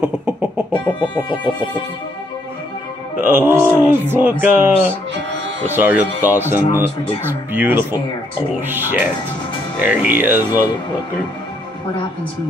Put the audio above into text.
Oh, Ahsoka! Rosario Dawson looks beautiful. Oh shit. There he is, motherfucker. What happens when